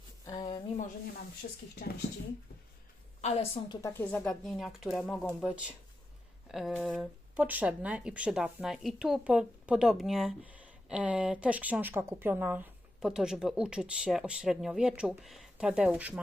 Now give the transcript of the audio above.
Mimo że nie mam wszystkich części, ale są tu takie zagadnienia, które mogą być potrzebne i przydatne. I tu podobnie też książka kupiona po to, żeby uczyć się o średniowieczu. Tadeusz.